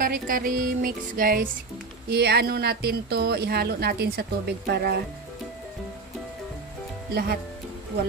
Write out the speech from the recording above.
Kare-kare mix guys, i-ano natin to, ihalo natin sa tubig para lahat.